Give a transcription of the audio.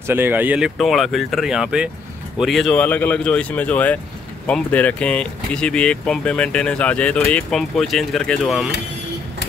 चलेगा। ये लिफ्टों वाला फिल्टर यहाँ पे, और ये जो अलग अलग जो इसमें जो है पंप दे रखे हैं, किसी भी एक पंप पे मेंटेनेंस आ जाए तो एक पंप को चेंज करके जो हम।